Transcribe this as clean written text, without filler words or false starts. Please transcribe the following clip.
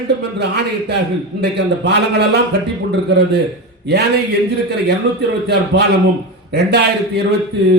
வேண்டும் என்று ஆணையிட்டார்கள். இன்றைக்கு அந்த பாலங்கள் எல்லாம் கட்டி கொண்டிருக்கிறது. ஏனை எஞ்சிருக்கிற 226 பாலமும் 2020.